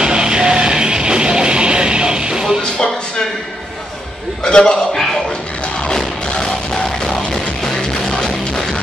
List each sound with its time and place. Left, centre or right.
0.0 s music: right
2.6 s music: centre
4.5 s a man's voice: left
5.9 s music: centre